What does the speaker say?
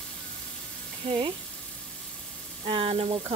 Okay, and then we'll come.